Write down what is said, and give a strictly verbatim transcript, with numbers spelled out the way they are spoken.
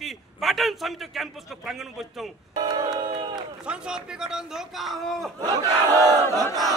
पाटन समिति क्याम्पसको प्राङ्गणमा उपस्थित छौँ। संसद विघटन धोका हो, धोका हो, धोका।